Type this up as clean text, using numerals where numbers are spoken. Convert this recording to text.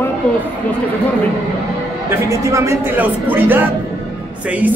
Los que se formen. Definitivamente la oscuridad se hizo.